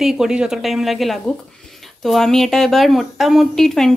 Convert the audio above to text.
করি, যত টাইম লাগে লাগুক। তো আমি এটা এবার মোটামুটি।